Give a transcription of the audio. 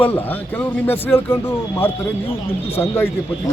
ಅಲ್ಲ, ಕೆಲವರು ನಿಮ್ಮ ಹೆಸರು ಹೇಳ್ಕೊಂಡು ಮಾಡ್ತಾರೆ. ನೀವು ನಿಮ್ಮದು ಸಂಘ ಐತೆ ಪತ್ರಿಕಾ.